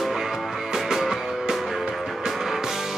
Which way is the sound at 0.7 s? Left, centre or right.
Centre.